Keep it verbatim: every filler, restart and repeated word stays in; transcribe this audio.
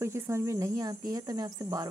कोई चीज़ समझ में नहीं आती है तो मैं आपसे बार।